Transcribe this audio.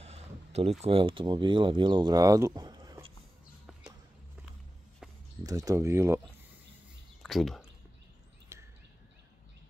Toliko je automobila bilo u gradu da je to bilo čudo.